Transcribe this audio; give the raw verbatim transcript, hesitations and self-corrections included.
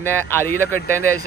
പിന്നെ അരിയിലൊക്കെ ഇട്ടതിന് ശേഷം.